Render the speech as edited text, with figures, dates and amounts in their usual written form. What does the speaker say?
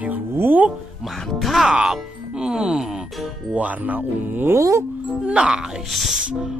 Biru, mantap. Warna ungu, nice.